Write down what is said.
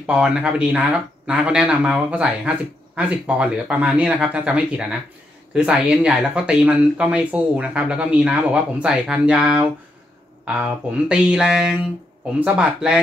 ปอนด์นะครับพอดีนะครับน้าเขาแนะนำมาว่าเขาใส่50ปอนด์หรือประมาณนี้นะครับถ้าจะไม่ผิดนะคือใส่เอ็นใหญ่แล้วเขาตีมันก็ไม่ฟู่นะครับแล้วก็มีน้าบอกว่าผมใส่คันยาว ผมตีแรงผมสะบัดแรง